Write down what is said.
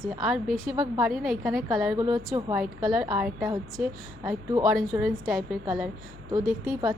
আর বেশিরভাগ বাড়ি না এখানে কালারগুলো হচ্ছে হোয়াইট কালার, আর একটা হচ্ছে একটু অরেঞ্জ অরেঞ্জ টাইপের কালার। তো দেখতেই পাচ্ছ।